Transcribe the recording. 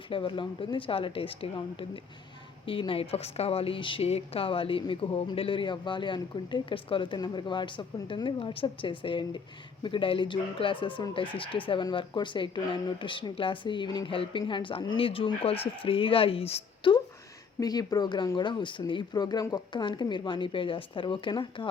ఫ్లేవర్లో ఉంటుంది, చాలా టేస్టీగా ఉంటుంది. ఈ నైట్ వర్క్స్ కావాలి, ఈ షేక్ కావాలి, మీకు హోమ్ డెలివరీ అవ్వాలి అనుకుంటే ఇక్కడ స్క్రోల్ అవుతున్న నెంబర్కి వాట్సాప్ ఉంటుంది, వాట్సాప్ చేసేయండి. మీకు daily Zoom classes ఉంటాయి, 6 to 7 workouts, 8 to 9 nutrition class, evening helping hands, అన్ని జూమ్ కాల్స్ ఫ్రీగా ఇస్తూ మీకు ఈ ప్రోగ్రామ్ కూడా వస్తుంది. ఈ ప్రోగ్రామ్కి ఒక్కదానికి మీరు మనీ పే చేస్తారు, ఓకేనా?